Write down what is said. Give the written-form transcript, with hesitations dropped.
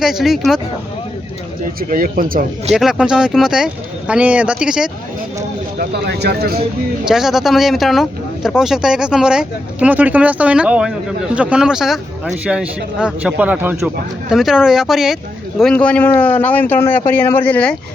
काय असली किंमत? त्याची काय 1.55. 1,55,000 किंमत आहे. आणि दाती कशी आहेत? दाताला चार चार. चार चार दातामध्ये आहे मित्रांनो. तर पाहू शकता, एकच नंबर आहे. किंमत थोडी कमी जास्त होईल ना? हो, होईल ना कमी जास्त. तुमचा फोन नंबर सांगा. 80 80 56 58 54. तर मित्रांनो, व्यापारी आहेत, गोविंद गोवानी म्हणून नाव आहे मित्रांनो. व्यापारी नंबर दिलेला आहे.